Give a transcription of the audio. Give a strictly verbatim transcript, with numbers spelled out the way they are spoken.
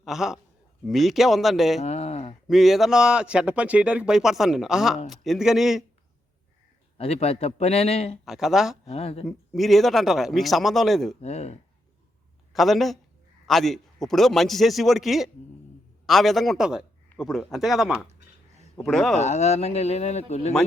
ఆహా, మీకే ఉందండి. ఆ, మేము ఏదన్నా చెడ్డ పని చేయడానికి భయపడతాను నేను. ఆహా, ఎందుకని? అది ప- తప్పనేని. ఆ, కదా. ఆ, అదే. మీరు ఏదో ఒకటి అంటారా, మీకు సంబంధం లేదు ఆ, కదండి. అది ఇప్పుడు మంచి చేసేవాడికి ఆ విధంగా ఉంటుంది ఇప్పుడు, అంతే కదమ్మా. ఇప్పుడు సాధారణంగా లేని కొల్లు.